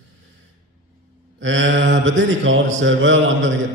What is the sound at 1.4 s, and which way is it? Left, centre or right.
A man's voice, right.